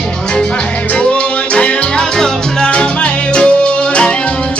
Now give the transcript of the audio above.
My own, I go plant my own.